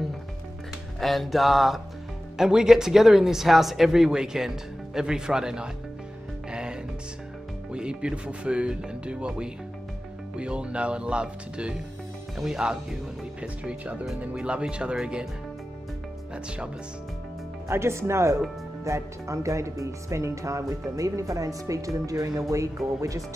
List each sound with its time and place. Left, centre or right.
0.9 s a sound: centre
2.3 s speech: centre
6.5 s music: centre
7.7 s speech: centre
16.4 s speech: centre
17.6 s speech: right
22.5 s speech: right